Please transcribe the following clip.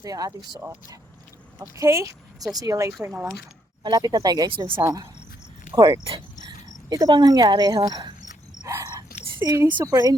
Ito yung ating suot. Okay? So, see you later na lang. Malapit na tayo, guys, dun sa court. Ito bang nangyari, ha? Si Super.